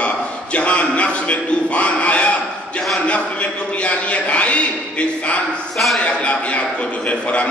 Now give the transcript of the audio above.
जहां नफ्स में तूफान आया, जहां नफ्स में तुग़यानियत आई, इंसान सारे अखलाकियात को जो है।